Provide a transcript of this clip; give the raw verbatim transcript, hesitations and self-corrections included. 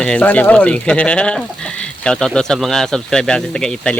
Ayan si Sana all. Bossing. Shout out daw sa mga subscriber natin taga Italy.